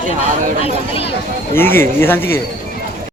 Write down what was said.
ఇది ఈ సంచికి.